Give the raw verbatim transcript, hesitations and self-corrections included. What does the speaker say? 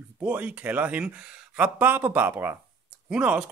Bor i, kalder hende Rabarber Barbara. Hun er også.